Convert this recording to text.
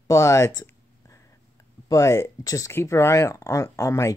But just keep your eye on my